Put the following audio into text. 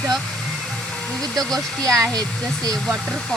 विविध गोष्टी आहेत, जसे वॉटरफॉल.